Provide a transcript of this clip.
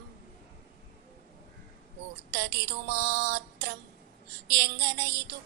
ഓർത്തതിതു മാത്രം എങ്ങനെ ഇതു.